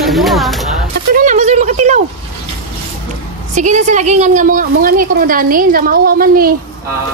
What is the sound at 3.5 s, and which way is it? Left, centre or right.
A woman's voice, centre.